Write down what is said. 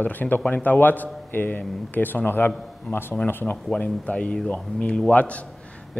440 watts, que eso nos da más o menos unos 42.000 watts.